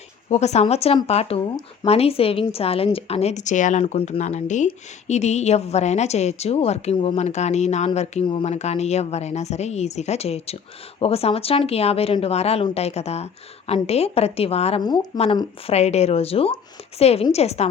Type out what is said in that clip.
ఒక సంవత్సరం పాటు money saving challenge అనేది చేయాలనుకుంటున్నానండి. ఇది ఎవరైనా చేయొచ్చు. వర్కింగ్ ఉమెన్ కానీ, non working women కానీ ఎవరైనా సరే ఈజీగా చేయొచ్చు. ఒక సంవత్సరానికి 52 వారాలు ఉంటాయి కదా, అంటే ప్రతి వారము మనం ఫ్రైడే రోజు సేవింగ్ చేస్తాం.